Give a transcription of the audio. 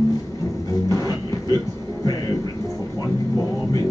Bit bearing for one more minute.